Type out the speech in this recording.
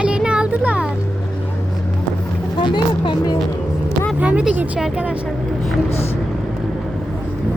Yerlerini aldılar. Pembe mi pembe? Ha, pembe de geçiyor arkadaşlar. Bakın şurada.